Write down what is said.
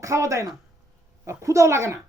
খাওয়া দেয় না, ক্ষুধাও লাগে না।